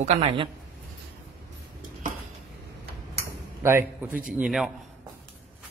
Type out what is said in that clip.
Căn này nhé. Đây, cô chú chị nhìn thấy không?